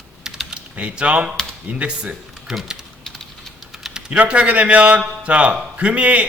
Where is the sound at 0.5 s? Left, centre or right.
Right.